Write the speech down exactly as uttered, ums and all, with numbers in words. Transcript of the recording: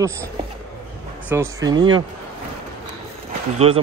Que são os fininhos. Os dois.